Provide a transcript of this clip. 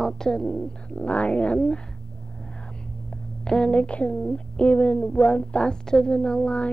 Mountain lion, and it can even run faster than a lion.